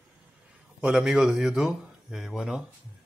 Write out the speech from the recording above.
Hola amigos de YouTube, bueno,